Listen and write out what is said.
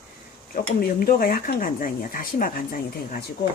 조금 염도가 약한 간장이야. 다시마 간장이 돼가지고.